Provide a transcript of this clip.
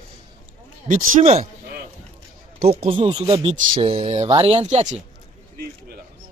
Bitishimi? 9 ni ustida bitishi. Variantgachi?